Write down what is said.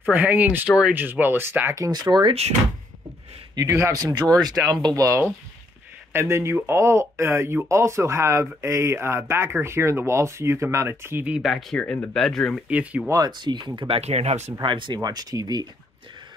For hanging storage as well as stacking storage. You do have some drawers down below. And then you also have a backer here in the wall, so you can mount a TV back here in the bedroom if you want, so you can come back here and have some privacy and watch TV.